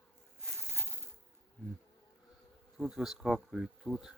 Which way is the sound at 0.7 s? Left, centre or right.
Right.